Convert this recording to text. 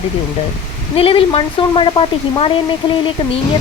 സാധ്യതയുണ്ട്. നിലവിൽ monsoon മഴപ്പാത്തി Himalayan മേഖലയിലേക്ക് നീങ്ങിയ.